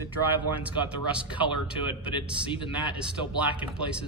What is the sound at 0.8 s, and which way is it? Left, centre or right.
Speech, centre.